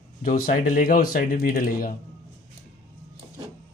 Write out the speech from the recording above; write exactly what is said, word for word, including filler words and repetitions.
जो उस साइड डलेगा उस साइड भी डलेगा।